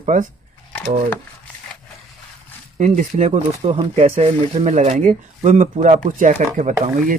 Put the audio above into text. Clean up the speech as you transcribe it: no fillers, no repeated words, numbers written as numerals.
पास। और in display को दोस्तों हम कैसे मीटर में लगाएंगे वो मैं पूरा आपको चेक करके बताऊंगा। ये।